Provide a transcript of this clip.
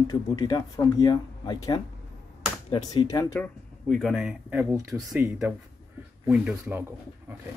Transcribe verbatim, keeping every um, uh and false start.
To boot it up from here, I can. Let's hit enter. We're gonna able to see the Windows logo. Okay.